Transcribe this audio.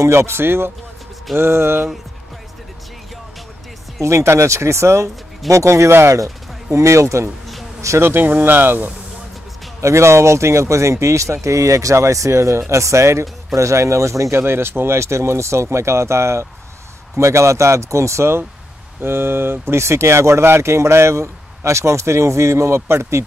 O melhor possível. O link está na descrição. Vou convidar o Milton, o Charuto Envenenado, a vir dar uma voltinha depois em pista, que aí é que já vai ser a sério. Para já ainda umas brincadeiras para um gajo ter uma noção de como é que ela está de condução. Por isso fiquem a aguardar que em breve acho que vamos ter um vídeo mesmo a partir.